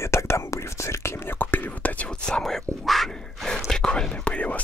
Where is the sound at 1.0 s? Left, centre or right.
Left.